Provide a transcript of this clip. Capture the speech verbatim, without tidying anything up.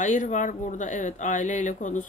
Hayır var burada. Evet, aileyle konusu.